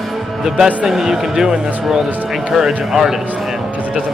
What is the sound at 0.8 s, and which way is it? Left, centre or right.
Speech, centre.